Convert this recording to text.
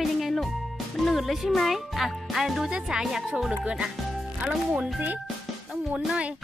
เป็นยังไงลูก มันหนืดเลยใช่ไหมอ่ะดูจ้าจ๋าอยากโชว์เหลือเกินอ่ะ เอาลองหมุนสิ ลองหมุนหน่อย